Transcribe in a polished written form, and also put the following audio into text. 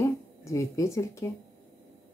2 петельки.